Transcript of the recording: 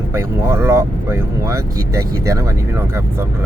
ไปหัวเราะไปหัวขีดแต่ขีดแต่นำกันนี้พี่น้องครับสำหรับ